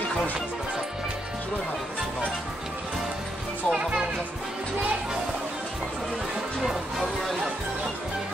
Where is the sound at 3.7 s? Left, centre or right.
Right.